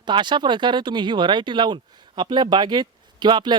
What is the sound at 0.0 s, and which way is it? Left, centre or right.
Speech, right.